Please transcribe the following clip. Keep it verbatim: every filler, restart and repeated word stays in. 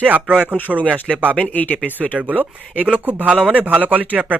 আপনারাও এখন শোরুমে আসলে পাবেন এই টাইপের সোয়েটারগুলো। এগুলো খুব ভালো মানে ভালো কোয়ালিটির আপনারা।